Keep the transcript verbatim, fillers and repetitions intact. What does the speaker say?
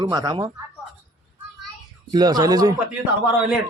માથામાં. લે શૈલેષભાઈ. પતિ તારો વારો લે.